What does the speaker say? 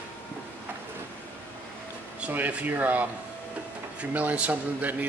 So if you're milling something that needs